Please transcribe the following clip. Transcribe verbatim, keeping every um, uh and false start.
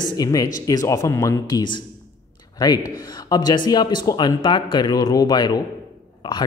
Image is of a monkeys, right. अब जैसे ही आप इसको अनपैक कर रहे हो रो बाय रो।